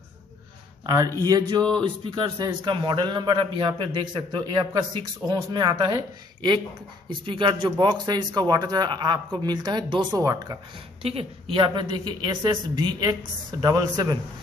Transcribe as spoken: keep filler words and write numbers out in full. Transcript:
और ये जो स्पीकर्स है इसका मॉडल नंबर आप यहाँ पे देख सकते हो, ये आपका सिक्स ओम्स में आता है। एक स्पीकर जो बॉक्स है इसका वाटर आपको मिलता है दो सौ वाट का, ठीक है। यहाँ पे देखिए S S V X double seven.